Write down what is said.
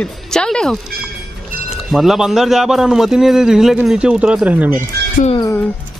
चल दे हो। मतलब अंदर जाए बर अनुमति नहीं दे रही, लेकिन नीचे उतरत रहने मेरे।